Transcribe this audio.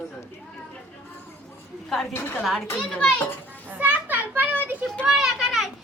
काढ की त्याला अडकून. बाई, साताल परवा दिवशी पोळ्या कराय.